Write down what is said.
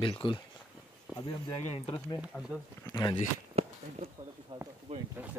बिल्कुल। अभी हम जाएंगे एंट्रेंस में अंदर। हाँ जी। एंट्रेंस पहले दिखाता हूँ, वो एंट्रेंस।